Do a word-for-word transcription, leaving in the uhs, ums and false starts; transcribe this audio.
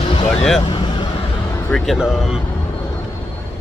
But yeah, freaking um.